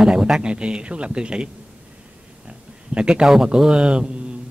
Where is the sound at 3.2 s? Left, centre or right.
Centre.